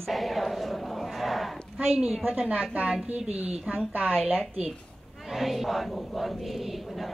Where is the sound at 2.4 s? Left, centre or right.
Right.